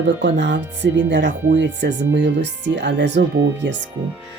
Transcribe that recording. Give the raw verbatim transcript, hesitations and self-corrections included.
Виконавцеві не рахується з милості, але з обов'язку.